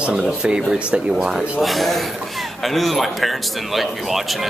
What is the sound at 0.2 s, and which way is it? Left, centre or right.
Speech, centre.